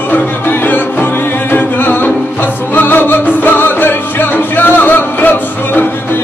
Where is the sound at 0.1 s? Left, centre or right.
Left.